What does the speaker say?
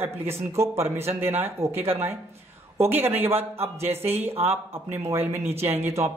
Application को permission देना है, ओके करना है। ओके करने के बाद अब जैसे ही आप अपने मोबाइल में नीचे आएंगे तो